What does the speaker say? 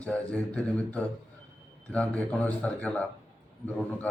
जयंतीनिमित्त दिनांक 19 तारखेला मिरवणूक.